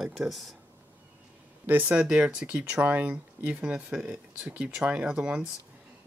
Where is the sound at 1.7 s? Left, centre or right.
Right.